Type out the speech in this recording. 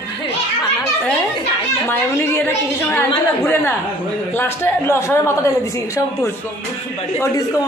হ্যাঁ, মায়ামণি দিয়ে না কিছু সময় আনছিল ঘুরে না, লাস্টে লসারের মাথা ঢেলে দিছি সব কুছ। ও ডিস্কো।